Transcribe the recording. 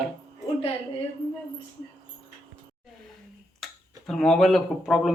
उठायला येत नाही बसल्या. तर मोबाईलला खूप प्रॉब्लेम.